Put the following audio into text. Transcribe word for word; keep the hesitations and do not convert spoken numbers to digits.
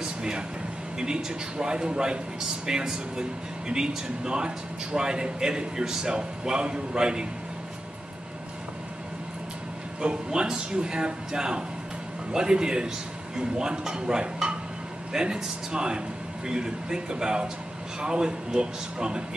Manner. You need to try to write expansively. You need to not try to edit yourself while you're writing. But once you have down what it is you want to write, then it's time for you to think about how it looks from